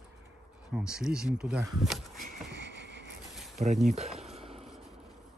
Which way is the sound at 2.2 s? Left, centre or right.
Right.